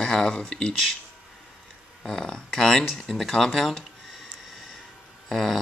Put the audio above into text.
I have of each kind in the compound.